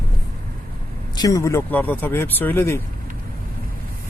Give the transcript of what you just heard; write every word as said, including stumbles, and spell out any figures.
Kimi bloklarda tabii, hepsi öyle değil.